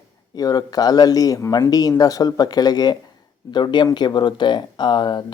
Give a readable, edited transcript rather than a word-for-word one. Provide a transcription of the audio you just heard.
ಇವರ ಕಾಲಲ್ಲಿ ಮಂಡಿಯಿಂದ ಸ್ವಲ್ಪ ಕೆಳಗೆ ದೊಡ್ಡ ಎಮ್ಕೆ ಬರುತ್ತೆ. ಆ.